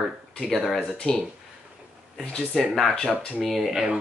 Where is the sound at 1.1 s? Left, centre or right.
Centre.